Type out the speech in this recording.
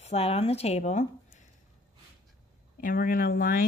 Flat on the table. And we're going to line